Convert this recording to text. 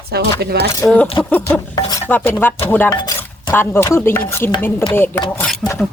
เศร้าเป็นหวัด เออ ว่าเป็นหวัดหูดังตันบ่คือได้ยินกลิ่นเหม็นปลาแดกอยู่เนาะ